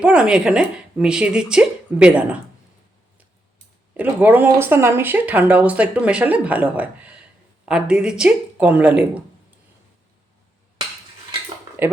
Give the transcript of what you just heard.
এরপর আমি এখানে মিশিয়ে দিচ্ছি বেদানা। এগুলো গরম অবস্থা না মিশিয়ে ঠান্ডা অবস্থা একটু মেশালে ভালো হয়। আর দিয়ে দিচ্ছি কমলা লেবু।